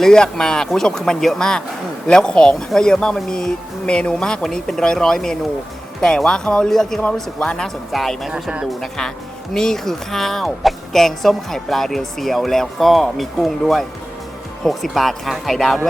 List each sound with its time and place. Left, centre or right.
0.0 s speech: centre
8.3 s speech: centre
9.6 s speech: centre